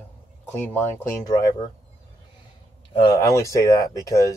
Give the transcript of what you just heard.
Clean mind, clean driver. I only say that because